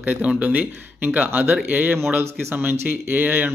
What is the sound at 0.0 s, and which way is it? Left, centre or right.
A man's voice, right.